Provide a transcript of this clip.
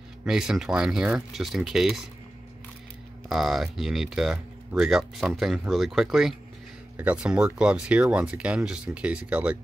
Mason twine here, just in case you need to rig up something really quickly. I got some work gloves here, once again, just in case you got like